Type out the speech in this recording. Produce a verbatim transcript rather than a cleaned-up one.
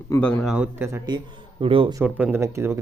बघणार आहोत. त्यासाठी व्हिडिओ शेवटपर्यंत नक्कीच बघ.